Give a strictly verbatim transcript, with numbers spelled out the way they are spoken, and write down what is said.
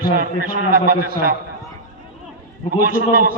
পেছনে রাখবার চেষ্টা, গোলশূন্য।